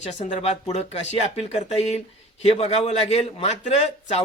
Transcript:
संदर्भात पुढं कशी अपील करता येईल हे बघावं लागेल. मात्र.